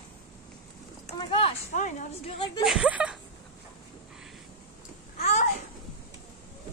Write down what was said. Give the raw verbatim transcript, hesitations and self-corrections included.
Oh my gosh, fine, I'll just do it like this. Ow.